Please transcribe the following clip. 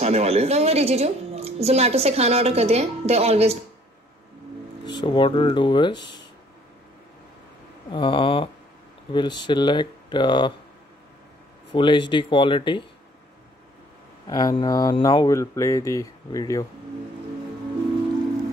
आने वाले हैं। Don't worry जीजू, Zomato से खाना order कर दिया है। They always. So what we'll do is we'll select full HD quality, and now we'll play the video.